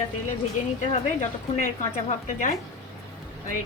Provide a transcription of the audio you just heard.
তেলে ভেজে নিতে হবে যতক্ষণ এর কাঁচা ভাবটা যায়। আর।